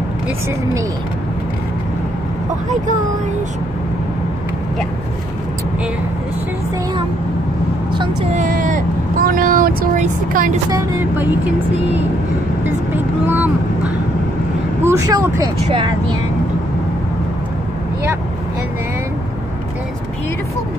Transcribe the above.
This is me. Oh, hi guys. Yeah. And this is the sunset. Oh no, it's already kind of set, but you can see this big lump. We'll show a picture at the end. Yep, and then there's beautiful.